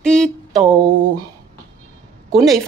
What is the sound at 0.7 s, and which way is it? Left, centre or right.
Speech, centre.